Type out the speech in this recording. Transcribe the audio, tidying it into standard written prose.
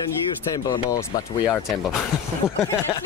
Don't use temple balls, but we are temple.